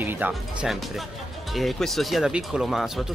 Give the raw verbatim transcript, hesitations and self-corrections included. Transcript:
Sempre. E questo sia da piccolo, ma soprattutto.